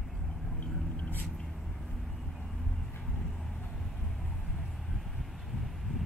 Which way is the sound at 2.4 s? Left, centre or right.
Centre.